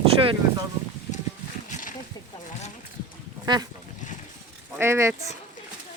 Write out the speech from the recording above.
Şöyle. Heh. Evet.